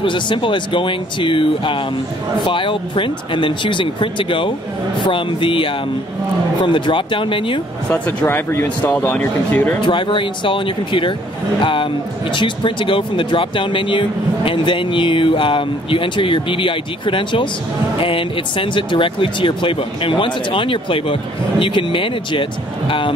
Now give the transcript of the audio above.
It was as simple as going to File, Print, and then choosing Print to Go from the drop-down menu. So that's a driver you installed on your computer? Driver I install on your computer. You choose Print to Go from the drop-down menu, and then you enter your BBID credentials, and it sends it directly to your playbook. And once it's on your playbook, you can manage it.